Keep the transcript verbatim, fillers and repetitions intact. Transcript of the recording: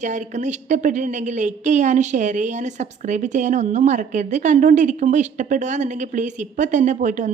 വിചാരിക്കുന്നു. ഇഷ്ടപ്പെട്ടിട്ടുണ്ടെങ്കിൽ ലൈക്ക് ചെയ്യാനും ഷെയർ ചെയ്യാനും സബ്സ്ക്രൈബ് ചെയ്യാനും ഒന്നും മറക്കരുത്. കണ്ടുകൊണ്ടിരിക്കുമ്പോൾ ഇഷ്ടപ്പെടുകയെന്നുണ്ടെങ്കിൽ പ്ലീസ് ഇപ്പോൾ തന്നെ പോയിട്ട് ഒന്ന്.